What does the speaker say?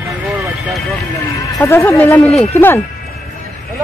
Bacha sob mila mili kiman?